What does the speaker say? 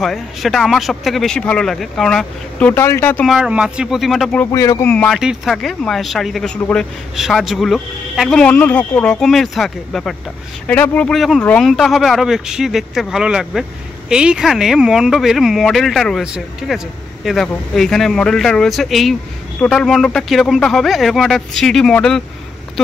হয় সেটা আমার সব থেকে বেশি ভালো লাগে, কেননা টোটালটা তোমার মাতৃ প্রতিমাটা পুরোপুরি এরকম মাটির থাকে, মায়ের শাড়ি থেকে শুরু করে সাজগুলো একদম অন্য রকমের থাকে ব্যাপারটা। এটা পুরোপুরি যখন রংটা হবে আরও বেশি দেখতে ভালো লাগবে। এইখানে মণ্ডপের মডেলটা রয়েছে, ঠিক আছে, এ দেখো এইখানে মডেলটা রয়েছে। এই টোটাল মণ্ডপটা কীরকমটা হবে এরকম একটা 3D model.